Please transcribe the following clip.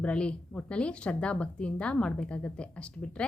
ಒಟ್ಟಿನಲ್ಲಿ ಶ್ರದ್ಧಾ ಭಕ್ತಿಯಿಂದ ಮಾಡಬೇಕಾಗತ್ತೆ. ಅಷ್ಟು ಬಿಟ್ಟರೆ.